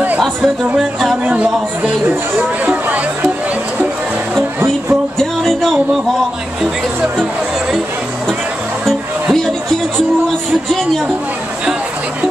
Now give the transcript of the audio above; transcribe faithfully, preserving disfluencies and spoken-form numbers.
I spent the rent out in Las Vegas. We broke down in Omaha. We had to get to West Virginia.